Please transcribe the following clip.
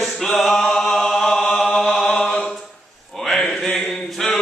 Blood waiting to.